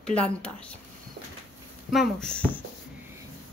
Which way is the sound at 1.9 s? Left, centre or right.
Centre.